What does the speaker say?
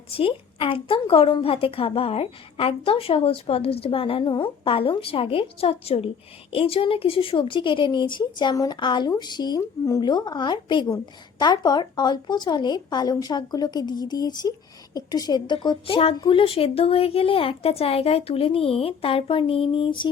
একদম গরম ভাতে খাবার একদম সহজ পদ্ধতিতে বানানো পালং শাকের চচ্চড়ি। এই জন্য কিছু সবজি কেটে নিয়েছি, যেমন আলু, শিম, মূলো আর বেগুন। তারপর অল্প জলে পালং শাকগুলোকে দিয়ে দিয়েছি একটু সেদ্ধ করতে। শাকগুলো সেদ্ধ হয়ে গেলে একটা জায়গায় তুলে নিয়ে তারপর নিয়ে নিয়েছি।